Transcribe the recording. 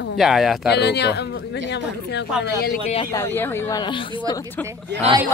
Ya está ruco. Veníamos diciendo con Nayeli que ya está viejo igual a nosotros. Igual que usted. Ah.